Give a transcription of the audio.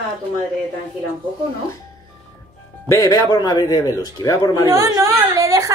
A tu madre tranquila un poco, ¿no? Ve a por Mari Beluski, ve a por Mari Beluski. No, no, le deja.